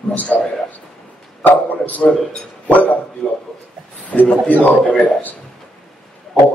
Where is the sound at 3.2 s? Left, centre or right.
Left.